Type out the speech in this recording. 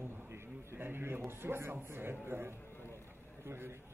La numéro 67.